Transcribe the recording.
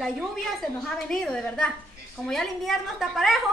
La lluvia se nos ha venido, de verdad. Como ya el invierno está parejo.